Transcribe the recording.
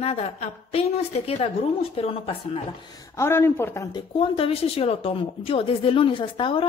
Nada, apenas te queda grumos, pero no pasa nada. Ahora lo importante, ¿cuántas veces yo lo tomo? Yo desde el lunes hasta ahora.